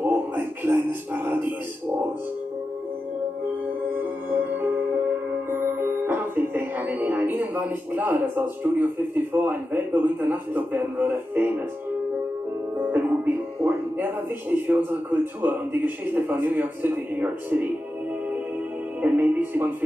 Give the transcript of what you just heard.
Ein kleines Paradies. Ihnen war nicht klar, dass aus Studio 54 ein weltberühmter Nachtclub werden würde. Er war wichtig für unsere Kultur und die Geschichte von New York City. Und